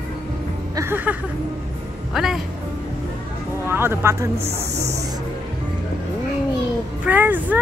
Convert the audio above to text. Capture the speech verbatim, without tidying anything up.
Ole. Wow, the buttons. Ooh, present.